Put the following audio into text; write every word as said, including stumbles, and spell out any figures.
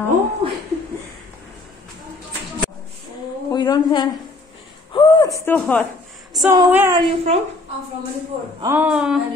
Oh. We don't have. Oh, it's too hot. So where are you from? I'm from Manipur. Oh.